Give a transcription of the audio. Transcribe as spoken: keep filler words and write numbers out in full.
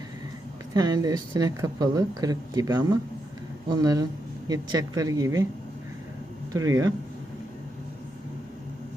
Bir tane de üstüne kapalı, kırık gibi ama onların yatacakları gibi duruyor.